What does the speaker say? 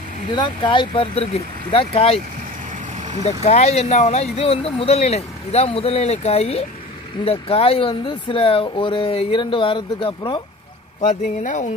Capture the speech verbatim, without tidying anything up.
இதுதான் காய் பருத்திருக்கு, இதுதான் காய். இந்த காய் என்ன ஆகும்னா, இது வந்து முதல்நிலை, இதுதான் முதல்நிலை காய். இந்த காய் வந்து சில ஒரு இரண்டு வாரத்துக்கு அப்புறம் பார்த்தீங்கன்னா.